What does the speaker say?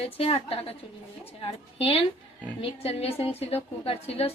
হয়েছে আর টাকা চুরি হয়েছে। আর fan, mixture machine ছিল, কুকার ছিল।